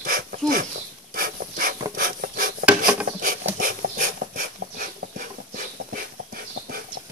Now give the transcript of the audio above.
Sus.